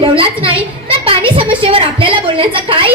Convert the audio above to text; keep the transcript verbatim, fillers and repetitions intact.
फिरवलाच नाही तर पाणी समस्येवर आपल्याला बोलण्याचा काय?